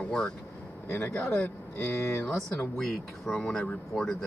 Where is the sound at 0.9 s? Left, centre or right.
Left.